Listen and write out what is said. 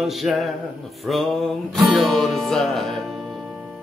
Sunshine from pure desire.